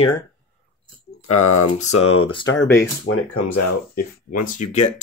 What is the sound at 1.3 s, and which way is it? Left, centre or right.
Speech, left.